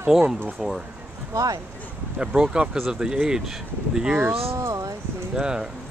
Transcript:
Formed before. Why? It broke off because of the age, the years. Oh, I see. Yeah.